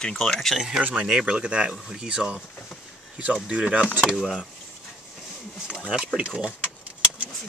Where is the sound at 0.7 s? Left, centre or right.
Right.